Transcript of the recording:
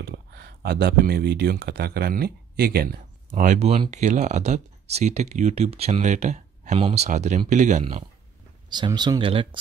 අද අපි මේ වීඩියෝෙන් කතා කරන්නේ ඒ ගැන. ආයුබෝවන් කියලා අදත් CTech YouTube channel එකට හැමෝම සාදරයෙන් පිළිගන්නවා. Samsung Galaxy.